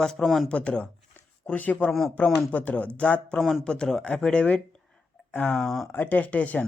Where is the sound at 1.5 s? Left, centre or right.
Left.